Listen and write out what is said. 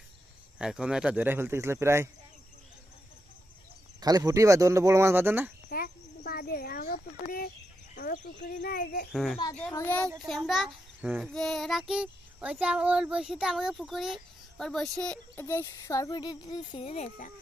এখন এটা ধরে ফেলতে গেছিল প্রায়। খালি ফুটি বাদে, অন্য বড় মাছ বাদে না? হ্যাঁ বাদে। আমাকে পুকুরে, আমরা পুকুরে না, এই যে আমাকে আমরা যে রাখি ওইটা ওর বসিতে আমাকে পুকুরে ওর বসে যে সরপুটি ছিঁড়ে নিয়েছে।